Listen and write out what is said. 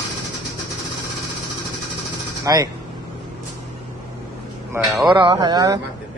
Ahí. Vaya, ahora vas allá.